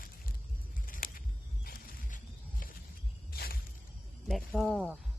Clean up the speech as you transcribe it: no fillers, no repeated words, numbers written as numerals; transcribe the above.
และก็